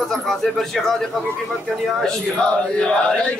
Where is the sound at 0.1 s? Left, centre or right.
Centre.